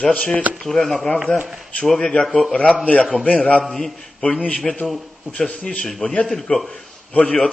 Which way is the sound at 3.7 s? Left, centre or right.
Centre.